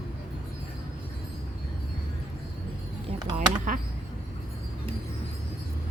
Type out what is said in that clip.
เรียบร้อยนะคะ